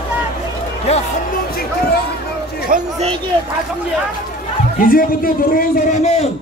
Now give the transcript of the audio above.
야, 한 놈씩 들어와, 한 놈씩. 전 세계에 다 정리해. 이제부터 들어온 사람은.